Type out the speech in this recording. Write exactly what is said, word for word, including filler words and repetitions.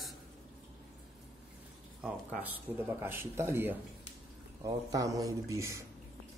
Ó, o cascudo do abacaxi tá ali, ó. Ó o tamanho do bicho.